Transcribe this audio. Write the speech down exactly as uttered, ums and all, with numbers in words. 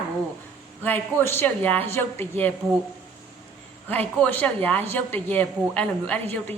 ကိုဂိုက်ကိုရှုပ်ရာရုပ်တရက်ဖို့ဂိုက်ကိုရှုပ်ရာရုပ်တရက်ဖို့အဲ့လိုမျိုးအဲ့ဒီရုပ်တ